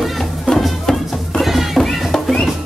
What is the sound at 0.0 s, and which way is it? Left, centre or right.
Music, centre.